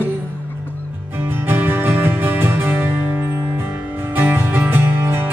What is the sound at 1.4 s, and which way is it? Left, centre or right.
Music, right.